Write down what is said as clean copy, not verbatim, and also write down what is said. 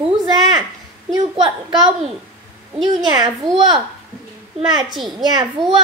Gia, như quận công, như nhà vua, mà chỉ nhà vua.